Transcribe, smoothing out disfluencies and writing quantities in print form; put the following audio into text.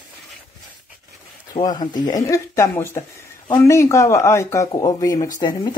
Suohan tiedä. En yhtään muista. On niin kauan aikaa, kun on viimeksi tehnyt. Mitä